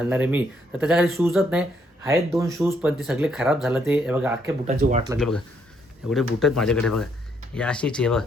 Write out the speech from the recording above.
घालणार आहे मी. तर त्याच्याखाली शूजच नाही आहेत, दोन शूज, पण ते सगळे खराब झालं ते. हे बघा, अख्ख्या बुटांची वाट लागली बघा. एवढे बूट आहेत माझ्याकडे बघा, हे अशीच आहे बघा.